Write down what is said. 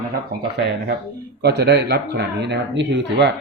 นะครับของกาแฟนะครับ ก็จะได้รับขนาดนี้นะครับ นี่คือถือว่า